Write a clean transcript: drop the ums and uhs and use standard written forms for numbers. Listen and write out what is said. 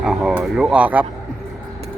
โอ้โหลูกออกครับ